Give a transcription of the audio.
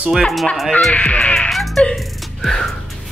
Sweating my ass off.